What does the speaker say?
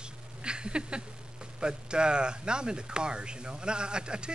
But now I'm into cars, you know. And I tell